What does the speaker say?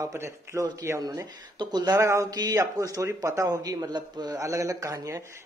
पर एक्सप्लोर किया उन्होंने। तो कुलधारा गांव की आपको स्टोरी पता होगी, मतलब अलग अलग कहानियां हैं।